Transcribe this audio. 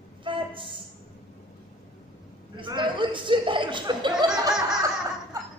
Fits. It still looks too big.